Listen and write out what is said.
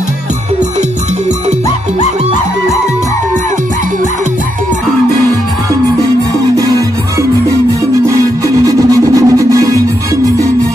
(no speech)